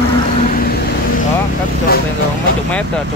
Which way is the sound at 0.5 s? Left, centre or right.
Left.